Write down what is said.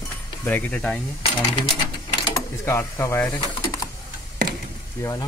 Bracket हटाएंगे mounting. इसका अर्थ का वायर है ये वाला।